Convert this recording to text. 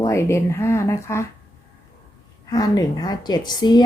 วยเด่น5นะคะ 51 57เซีย